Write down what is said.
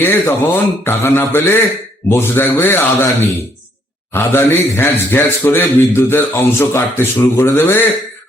তখন টাকা না পেলে বসে থাকবে আদানি। আদানি ঘ্যাঁচ ঘ্যাঁচ করে বিদ্যুতের অংশ কাটতে শুরু করে দেবে।